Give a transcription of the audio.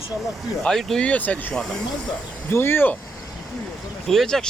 İnşallah duyar. Hayır, duyuyor seni şu anda. Duymaz da. Duyuyor. Duyuyorsa mesela. Duyacak.